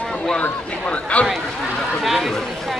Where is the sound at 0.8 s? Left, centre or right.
Left.